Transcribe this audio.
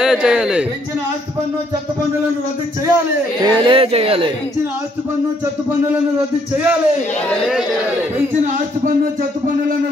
చేయాలి. పెంచిన ఆస్తి పన్ను చెత్త పన్నులను రద్దు చేయాలి. చేయాలి. పెంచిన ఆస్తి పన్ను చెత్త పన్నులను రద్దు చేయాలి. పెంచిన ఆస్తి పన్ను చెత్త పన్నులను.